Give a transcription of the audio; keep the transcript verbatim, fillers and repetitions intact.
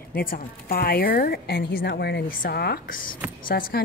And it's on fire, and he's not wearing any socks. So that's kind